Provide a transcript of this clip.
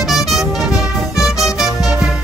(no speech)